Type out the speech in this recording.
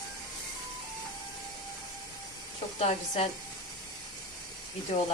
Çok daha güzel videolar.